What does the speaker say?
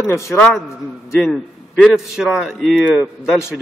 Вчера, день перед вчера и дальше.